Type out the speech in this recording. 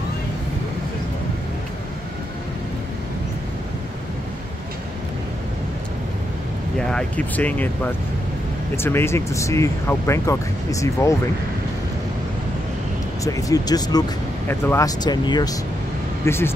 Yeah, I keep saying it, but it's amazing to see how Bangkok is evolving. So if you just look at the last 10 years, this is